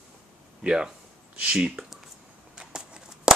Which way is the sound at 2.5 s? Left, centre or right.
Centre.